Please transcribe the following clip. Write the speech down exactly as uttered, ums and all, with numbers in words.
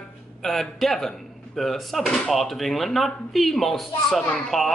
Uh, Devon, the southern part of England, not the most southern part.